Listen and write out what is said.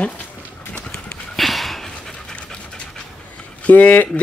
ये।